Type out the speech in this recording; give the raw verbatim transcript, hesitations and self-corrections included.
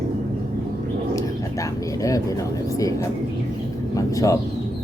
ก็ตามนี้เด้อพี่น้อง FC ครับ มักชอบ